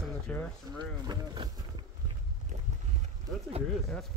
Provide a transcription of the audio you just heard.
In the trail. Some room. That's a grizz. Yeah, that's